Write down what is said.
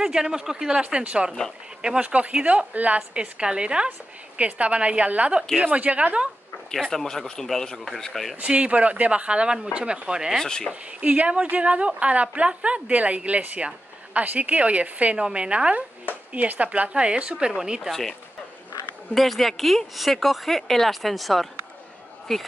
Ya no hemos cogido el ascensor. No. Hemos cogido las escaleras que estaban ahí al lado y hemos llegado. Que ya estamos acostumbrados a coger escaleras. Sí, pero de bajada van mucho mejor, ¿eh? Eso sí. Y ya hemos llegado a la plaza de la iglesia. Así que, oye, fenomenal. Y esta plaza es súper bonita. Sí. Desde aquí se coge el ascensor.